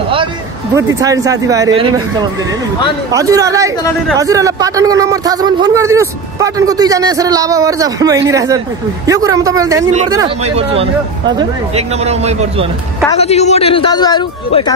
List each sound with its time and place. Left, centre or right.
0.7 s a man's voice: centre
3.1 s a man's voice: centre
13.2 s speech: left